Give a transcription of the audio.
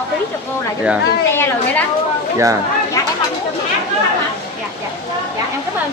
Phí cho cô là Dạ. tiền xe rồi vậy đó. Dạ. Dạ em ăn cho hát hả? Dạ dạ. Dạ em cảm ơn.